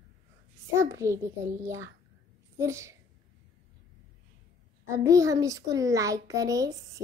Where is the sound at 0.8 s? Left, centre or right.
Centre.